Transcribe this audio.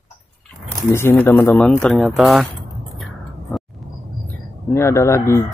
Di sini teman-teman, ternyata ini adalah biji.